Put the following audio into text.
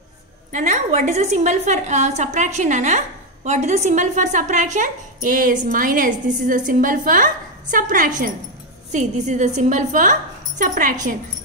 Nana, what is the symbol for subtraction, Nana? What is the symbol for subtraction? Yes, minus. This is the symbol for subtraction. See, this is the symbol for subtraction.